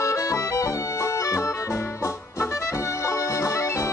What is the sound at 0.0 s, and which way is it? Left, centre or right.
Accordion, left.